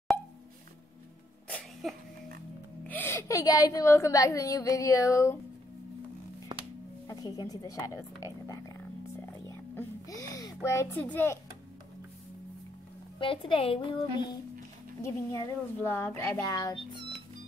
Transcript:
Hey guys, and welcome back to the new video. Okay, you can see the shadows there in the background, so yeah. Where today we will be giving you a little vlog about.